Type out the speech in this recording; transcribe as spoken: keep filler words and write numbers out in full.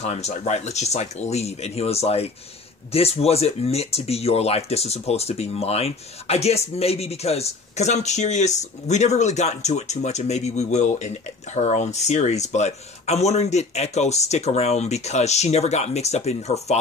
Time. It's like, right, let's just like leave. And he was like, this wasn't meant to be your life. This was supposed to be mine. I guess maybe because, because I'm curious, we never really got into it too much, and maybe we will in her own series, but I'm wondering, did Echo stick around because she never got mixed up in her father?